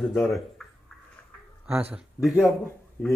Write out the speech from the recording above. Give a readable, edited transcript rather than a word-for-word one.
जा रहा है। हाँ सर। देखिए आपको ये।